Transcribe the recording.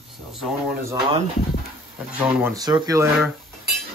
So zone 1 is on. That's zone 1 circulator.